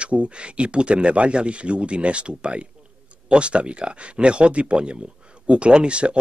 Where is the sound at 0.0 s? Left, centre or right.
Right.